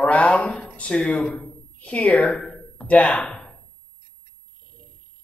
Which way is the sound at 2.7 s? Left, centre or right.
Left.